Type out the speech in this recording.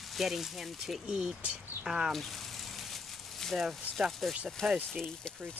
Getting him to eat the stuff they're supposed to eat, the fruits.